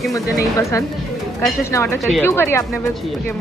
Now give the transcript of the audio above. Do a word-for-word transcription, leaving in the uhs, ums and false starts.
कि मुझे नहीं पसंद। कशिश ने ऑर्डर करी, क्यों करी आपने?